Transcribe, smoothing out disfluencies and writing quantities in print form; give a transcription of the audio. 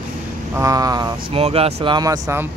Semoga selamat sampai.